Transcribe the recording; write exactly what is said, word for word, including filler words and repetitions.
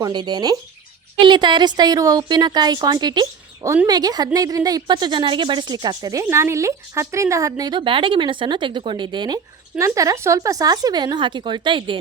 ಕೊಂಡಿದ್ದೇನೆ. ಇಲ್ಲಿ ತಯಾರಿಸ್ತಾ ಇರುವ ಉಪ್ಪಿನಕಾಯಿ ಕ್ವಾಂಟಿಟಿ ಒಮ್ಮೆಗೆ ಹದಿನೈದರಿಂದ ಇಪ್ಪತ್ತು ಜನರಿಗೆ ಬಡಿಸಲಿಕ್ಕಾಗ್ತದೆ. ನಾನಿಲ್ಲಿ ಹತ್ತರಿಂದ ಹದಿನೈದು ಬ್ಯಾಡಗಿ ಮೆಣಸನ್ನು ತೆಗೆದುಕೊಂಡಿದ್ದೇನೆ. ನಂತರ ಸ್ವಲ್ಪ ಸಾಸಿವೆಯನ್ನು ಹಾಕಿಕೊಳ್ತಾ ಇದ್ದೇನೆ.